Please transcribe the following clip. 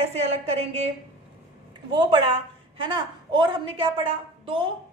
कैसे अलग करेंगे वो पढ़ा, है ना। और हमने क्या पढ़ा, दो।